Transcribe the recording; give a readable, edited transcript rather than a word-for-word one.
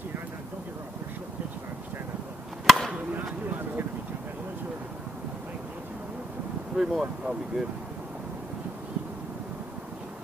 Don't get me wrong, they're short pitches, I understand that, but I knew I was going to be jumping. Three more, I'll be good.